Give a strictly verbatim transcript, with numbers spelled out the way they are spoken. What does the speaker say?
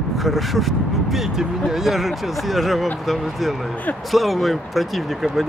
Хорошо, что ну бейте меня, я же сейчас, я же вам там сделаю. Слава моим противникам, они.